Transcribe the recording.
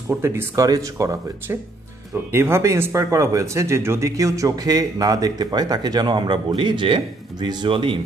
করতে ডিসকারেজ করা হয়েছে। তো এভাবে ইন্সপায়ার করা হয়েছে যে যদি কেউ চোখে না দেখতে পায় তাকে যেন আমরা বলি যে ভিজুয়ালি।